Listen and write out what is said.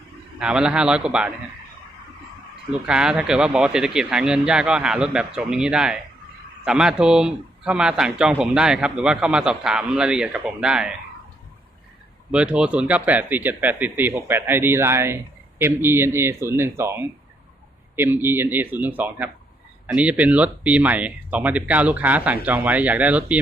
หาวันละ500กว่าบาทนะฮะ ลูกค้าถ้าเกิดว่าบอกว่าเศรษฐกิจหาเงินยากก็หารถแบบโฉมอย่างนี้ได้ สามารถโทรเข้ามาสั่งจองผมได้ครับ หรือว่าเข้ามาสอบถามรายละเอียดกับผมได้ เบอร์โทร 0984784468 ID Line MENA 012 MENA 012 ครับ อันนี้จะเป็นรถปีใหม่ 2019 ลูกค้าสั่งจองไว้อยากได้รถปี